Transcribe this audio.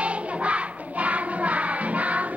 Down the line.